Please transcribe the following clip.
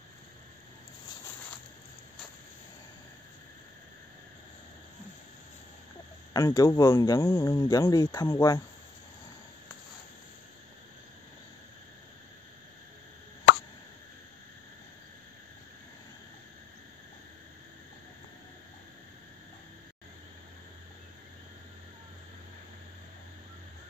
Anh chủ vườn dẫn đi tham quan.